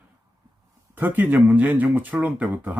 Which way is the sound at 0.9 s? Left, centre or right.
Right.